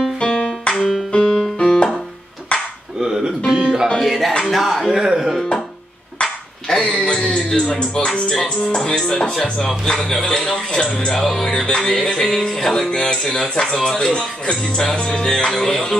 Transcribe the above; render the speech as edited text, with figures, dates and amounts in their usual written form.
This beat hot. Yeah, that not. Yeah. Hey. Just like a focus straight. I'm inside the trap, so I'm feeling okay. Trap it out with her baby AK. Hella guns, you know, tats on my face. Cookie pounds, they don't know.